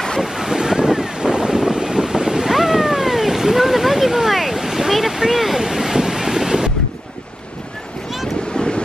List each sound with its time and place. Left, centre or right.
0.2 s waves: centre
1.2 s wind noise: right
2.5 s wild animals: centre
4.9 s a sound: centre
5.6 s waves: centre
8.5 s vehicle: left